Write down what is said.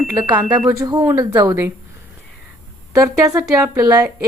म्हटलं कांदा भजी होऊनच जाऊ दे. तर त्यासाठी आपल्याला.